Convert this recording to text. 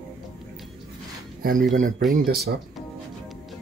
And we're going to bring this up.